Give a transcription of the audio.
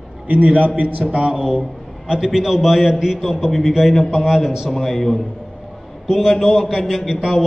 Inilapit sa tao at ipinaubaya dito ang pagbibigay ng pangalan sa mga iyon. Kung ano ang kanyang itawag.